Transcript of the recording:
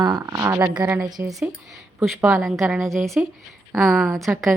అలంకరణ చేసి, పుష్ప అలంకరణ చేసి చక్కగా.